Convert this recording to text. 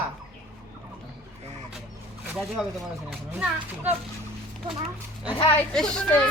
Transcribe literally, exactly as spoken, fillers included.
যেতে হবে তোমার ওখানে এখন। না। হ্যাঁ।